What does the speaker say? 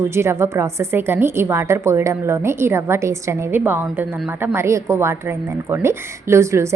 సూజీ రవ్వ ప్రాసెసే కానీ ఈ వాటర్ పోయడంలోనే ఈ రవ్వ టేస్ట్ అనేది బాగుంటుందన్నమాట. మరీ ఎక్కువ వాటర్ అయిందనుకోండి లూజ్ లూజ్.